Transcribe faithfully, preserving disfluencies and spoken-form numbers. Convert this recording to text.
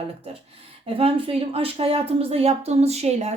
Efendim söyleyeyim, aşk hayatımızda yaptığımız şeyler.